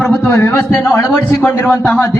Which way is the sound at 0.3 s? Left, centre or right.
Left.